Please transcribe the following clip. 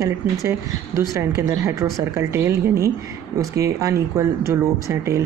Skeleton से। दूसरा इनके अंदर हेटेरोसर्कल टेल, यानी उसके अनईक्वल जो लोब्स हैं टेल।